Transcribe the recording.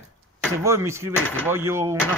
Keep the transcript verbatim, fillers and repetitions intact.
Se voi mi scrivete voglio una